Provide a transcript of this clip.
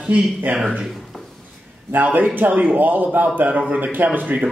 Heat energy. Now they tell you all about that over in the chemistry.